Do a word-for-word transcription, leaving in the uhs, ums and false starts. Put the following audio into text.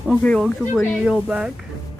Okay, Uncle Buddy, we all back.